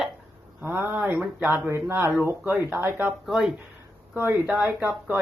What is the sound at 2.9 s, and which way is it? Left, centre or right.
Speech, right.